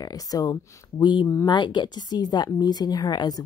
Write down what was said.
So we might get to see that meeting her as